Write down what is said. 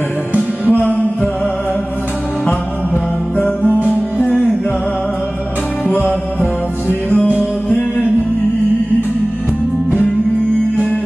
One touch あなたの手が私の手に。